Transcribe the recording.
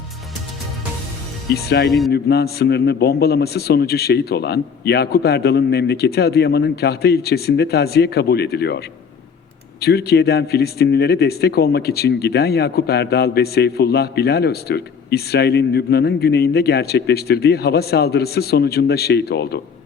İsrail'in Lübnan sınırını bombalaması sonucu şehit olan Yakup Erdal'ın memleketi Adıyaman'ın Kahta ilçesinde taziye kabul ediliyor. Türkiye'den Filistinlilere destek olmak için giden Yakup Erdal ve Seyfullah Bilal Öztürk, İsrail'in Lübnan'ın güneyinde gerçekleştirdiği hava saldırısı sonucunda şehit oldu.